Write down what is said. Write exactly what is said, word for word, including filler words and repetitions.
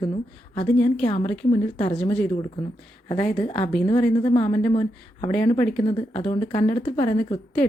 അത് ഞാൻ ക്യാമറയ്ക്ക് മുന്നിൽ തർജ്ജമ ചെയ്തു കൊടുക്കുന്നു. അതായത് അബി എന്ന് പറയുന്നത് മാമന്റെ മോൻ, അവിടെയാണ് പഠിക്കുന്നത്. അതുകൊണ്ട് കന്നഡത്തിൽ പറയുന്നത് കൃത്യമായിട്ട്.